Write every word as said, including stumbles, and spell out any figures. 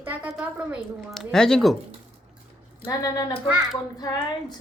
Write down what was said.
તાકાત તો આપણો મહિનો આવે. હે જીંકુ? નાના નાના પોપકોર્ન ખાય.